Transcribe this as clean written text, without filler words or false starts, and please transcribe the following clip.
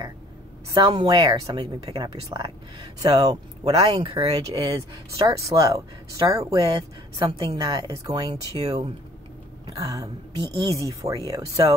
Somewhere somebody's been picking up your slack. So what I encourage is start slow. Start with something that is going to be easy for you. So